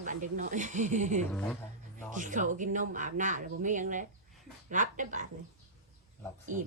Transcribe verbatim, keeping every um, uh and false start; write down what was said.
บ้านเด็กน้อย กินข้าวกินนมอาบน้ำแล้วบ่มีหยังเลย รับได้บาดนี่ หลับ อิ่ม.